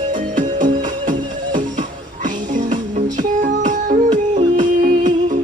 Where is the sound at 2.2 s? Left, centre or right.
Right.